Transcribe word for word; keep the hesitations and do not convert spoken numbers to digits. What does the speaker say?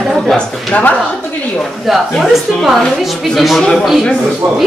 Будь ласка. На ваш же павільйон. Да. Борис Степанович підійшов і